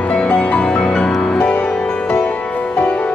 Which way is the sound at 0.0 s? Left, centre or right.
Left.